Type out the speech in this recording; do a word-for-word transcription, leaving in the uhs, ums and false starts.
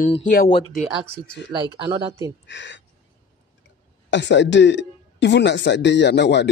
Hear what they ask you to, like another thing. As I dey, even as I dey here now, I.